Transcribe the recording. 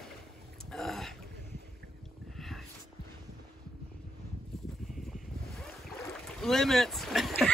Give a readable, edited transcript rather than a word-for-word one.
Limits.